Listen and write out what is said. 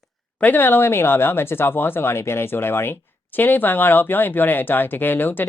ပရိသတ်များလုံးပဲမင်္ဂလာပါ။ Manchester Force ကနေပြန်လည်ကြိုလိုက်ပါတယ်။ချင်းလေးဖန်ကတော့ပြောရင်ပြောတဲ့အတိုင်းတကယ်လုံးတက်